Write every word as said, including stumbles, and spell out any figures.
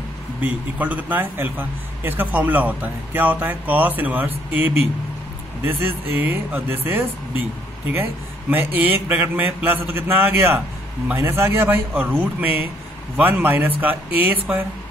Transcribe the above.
B equal to कितना है? Alpha. इसका फॉर्मूला होता है, क्या होता है? Cos inverse A B, this is A और this is B, ठीक है। मैं एक ब्रैकेट में प्लस है तो कितना आ गया? माइनस आ गया भाई, और रूट में वन माइनस का ए स्क्वायर।